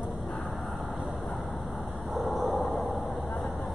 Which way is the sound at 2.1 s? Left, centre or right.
Centre.